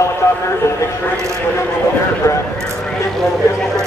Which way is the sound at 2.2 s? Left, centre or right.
Left.